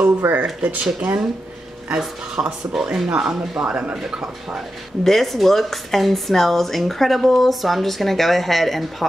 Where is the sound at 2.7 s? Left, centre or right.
Centre.